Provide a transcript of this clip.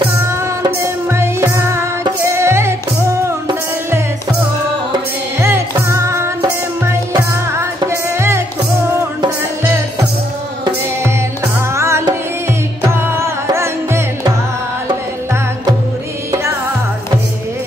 कान मैया के कुंडल सोवे, कान मैया के कुंडल सोवे, लाली का रंग लाल लंगुरिया।